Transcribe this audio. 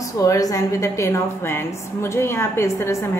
Swords and with the Ten of Wands, मुझे यहाँ पे इस तरह से।